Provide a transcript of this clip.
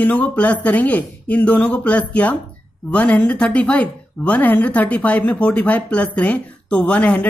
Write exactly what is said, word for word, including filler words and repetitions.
तीनों को प्लस करेंगे, इन दोनों को प्लस किया one hundred thirty five, one hundred thirty five में forty five plus करें तो वन।